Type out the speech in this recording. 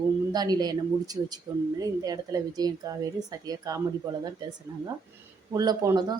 முந்தானியில் என்னை முடிச்சு வச்சுக்கணுன்னு. இந்த இடத்துல விஜயும் காவேரியும் சரியாக காமெடி போல் தான் பேசுனாங்க. உள்ளே போனதும்.